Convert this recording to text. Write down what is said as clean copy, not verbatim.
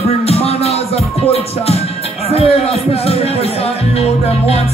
Bring manners and culture. Say a special request on you them once.